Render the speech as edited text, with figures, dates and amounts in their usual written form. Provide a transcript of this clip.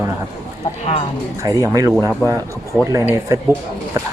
นะครับ ประธาน ใครที่ยังไม่รู้นะครับว่าเขาโพสต์อะไรใน Facebook ประธ